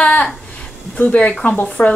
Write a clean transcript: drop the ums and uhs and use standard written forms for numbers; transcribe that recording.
Blueberry crumble frozen.